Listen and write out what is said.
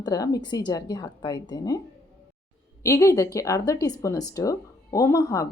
ನಂತರ ಮಿಕ್ಸಿ ಜಾರ್ಗೆ ಹಾಕ್ತಾ ಇದ್ದೇನೆ. ಈಗ ಇದಕ್ಕೆ ಅರ್ಧ ಟೀ ಸ್ಪೂನಷ್ಟು ಓಮ ಹಾಗೂ.